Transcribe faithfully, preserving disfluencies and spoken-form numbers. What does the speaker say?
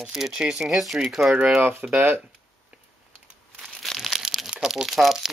I see a Chasing History card right off the bat. A couple Topps.